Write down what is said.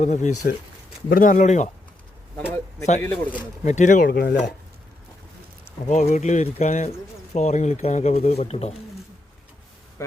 Piece ഇവിടുന്ന് അൺലോഡിങ്ങോ? നമ്മൾ material കൊടുക്കുന്നത്. മെറ്റീരിയൽ കൊടുക്കണം അല്ലേ? അപ്പോൾ വീട്ടിൽ ഇരിക്കാൻ, ഫ്ലോറിങ് വിളിക്കാനൊക്കെ ഇത് പറ്റും കേട്ടോ.